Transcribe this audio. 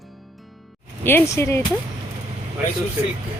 ಏನು ಸೀರೆ ಇದು? ಮೈಸೂರು ಸಿಲ್ಕ್.